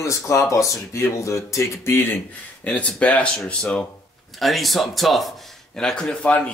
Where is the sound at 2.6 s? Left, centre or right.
Centre.